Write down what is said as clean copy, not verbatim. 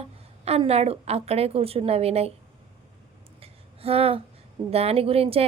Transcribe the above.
అన్నాడు అక్కడే కూర్చున్న వినయ్. హా, దాని గురించే.